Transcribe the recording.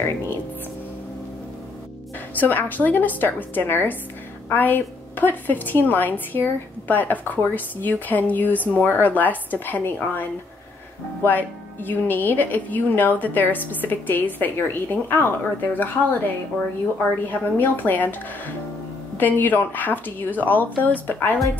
Needs. So I'm actually going to start with dinners. I put 15 lines here, but of course you can use more or less depending on what you need. If you know that there are specific days that you're eating out, or there's a holiday, or you already have a meal planned, then you don't have to use all of those, but I like